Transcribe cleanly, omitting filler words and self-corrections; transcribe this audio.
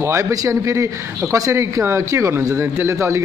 भएपछि अनि फेरि कसरी के गर्नुहुन्छ त्यसले त अलिक।